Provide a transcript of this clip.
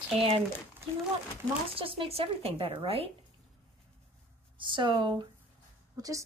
And you know what? Moss just makes everything better, right? So we'll just